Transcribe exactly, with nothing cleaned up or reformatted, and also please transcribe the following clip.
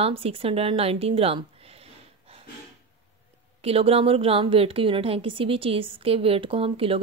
Six hundred nineteen gram. Kilogram और ग्राम wait के unit हैं। किसी भी चीज़ के वेट को हम किलोग्राम।